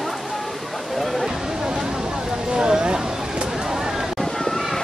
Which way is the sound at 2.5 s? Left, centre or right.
Right.